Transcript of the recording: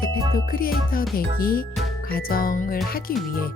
제페토 크리에이터 되기 과정을 하기 위해.